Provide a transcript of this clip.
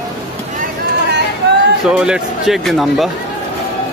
So let's check the number.